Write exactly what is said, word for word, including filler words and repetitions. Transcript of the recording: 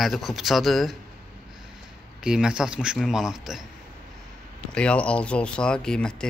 Sənədi kupçadır. Qiyməti altmış min manatdır. Real alıcı olsa qiymətdə.